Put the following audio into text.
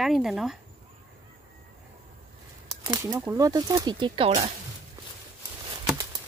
Đi nó thì nó cũng luôn tôi cho thì chơi cầu lại.